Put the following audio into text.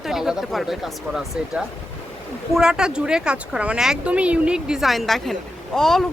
তৈরি করতে পারবেন। কাজ করা আছে, এটা পুরাটা জুড়ে কাজ করা, মানে একদমই ইউনিক ডিজাইন দেখেন অল।